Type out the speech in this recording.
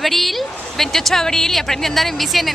Abril, 28 de abril, y aprendí a andar en bici en